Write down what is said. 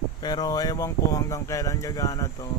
Pero ewan ko hanggang kailan gagana to.